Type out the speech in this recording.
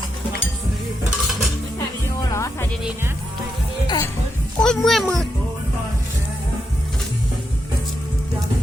ถ่ายวิดีโอเหรอ ถ่ายดีๆนะ โอ้ยเมื่อยมือ